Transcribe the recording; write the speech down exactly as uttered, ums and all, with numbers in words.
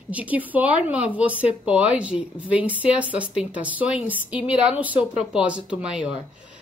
De que forma você pode vencer essas tentações e mirar no seu propósito maior?